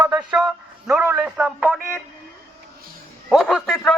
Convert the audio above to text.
সদস্য নুরুল ইসলাম পনির উপস্থিত।